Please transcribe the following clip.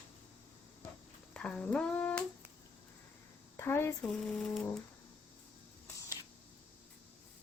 다음은 다이소.